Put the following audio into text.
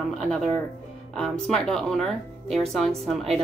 Another Smartdoll owner. They were selling some items.